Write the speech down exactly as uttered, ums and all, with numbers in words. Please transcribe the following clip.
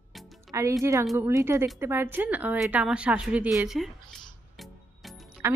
আর এই যে রঙ্গোলিটা দেখতে পাচ্ছেন, এটা আমার শাশুড়ি দিয়েছে। আমি।